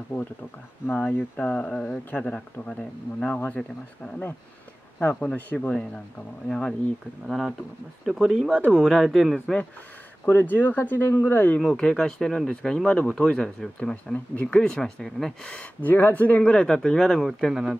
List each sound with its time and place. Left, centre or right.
0.8 s speech: left
2.2 s speech: centre
5.0 s speech: left
7.2 s speech: centre
8.7 s speech: centre
10.2 s speech: left
11.6 s speech: centre
15.8 s speech: left; by 17.7 s centre